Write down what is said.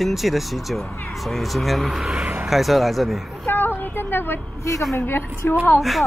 亲戚的喜酒，所以今天开车来这里。真的我这个名字超好。